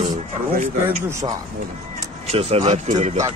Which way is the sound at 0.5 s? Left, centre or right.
Right.